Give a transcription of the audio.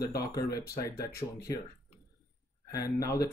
The Docker website that's shown here. And now that